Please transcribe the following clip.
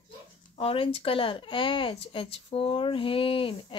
Orange color, H, H for hen.